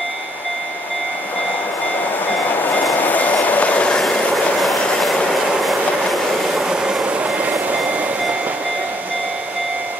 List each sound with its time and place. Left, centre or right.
2.5 s vehicle: left
4.6 s train: centre
6.7 s train: centre
7.3 s vehicle: right